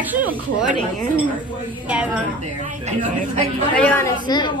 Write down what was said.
Actually recording. Yeah, where do you want to sit?